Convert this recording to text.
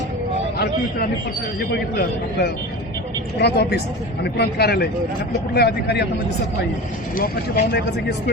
RTO आणि हे बघितलं, आपलं प्रांत ऑफिस आणि प्रांत कार्यालय, यातलं कुठलाही अधिकारी आता दिसत नाही. लोकांची भावना एकच आहे की स्पीड.